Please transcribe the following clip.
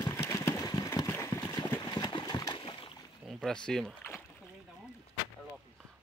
Vamos pra cima.